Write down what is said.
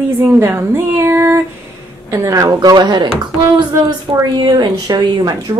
Squeezing down there. And then I will go ahead and close those for you and show you my